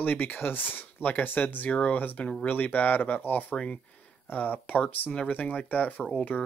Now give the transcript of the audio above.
Because, like I said, Zero has been really bad about offering parts and everything like that for older